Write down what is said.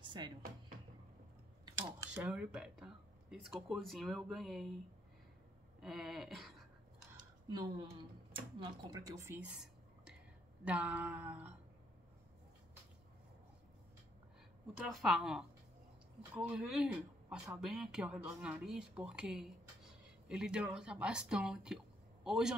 Sério. Ó, Cherry Peta. Esse cocôzinho eu ganhei numa compra que eu fiz da Ultrafarma. Inclusive, passar bem aqui ao redor do nariz, porque ele hidrata bastante. Hoje eu